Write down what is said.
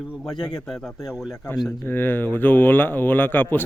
मजा घेत आहेत आता या ओल्या कापसाची. आणि जो ओला ओला कापूस.